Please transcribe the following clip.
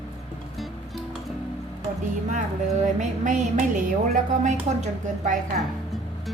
พอดีมากเลยไม่เหลวแล้วก็ไม่ข้นจนเกินไปค่ะ